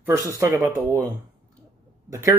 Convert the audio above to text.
First, let's talk about the oil. The